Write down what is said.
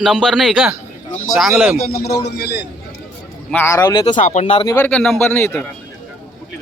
Number नाही का? चांगलं आहे मग. नंबर उडून गेले. मग हरवले तर सापडणार नाही बरं का, नंबर नाही इथं.